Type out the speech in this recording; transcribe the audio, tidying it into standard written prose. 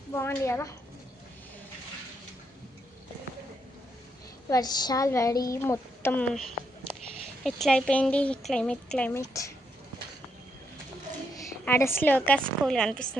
బాగుంది కదా. వర్షాలు పడి మొత్తం ఎట్లా అయిపోయింది క్లైమేట్. ఆడ శ్లోక స్కూల్ కనిపిస్తుంది.